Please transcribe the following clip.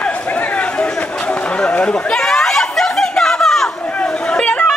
Pinarayi.